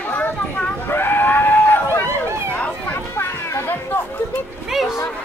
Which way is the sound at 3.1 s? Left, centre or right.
Left.